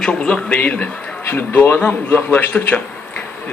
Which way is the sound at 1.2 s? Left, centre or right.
Left.